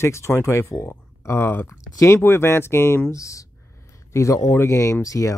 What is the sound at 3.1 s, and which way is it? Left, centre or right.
Speech, left.